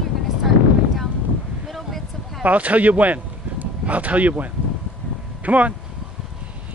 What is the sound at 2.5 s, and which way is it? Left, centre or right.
Speech, right.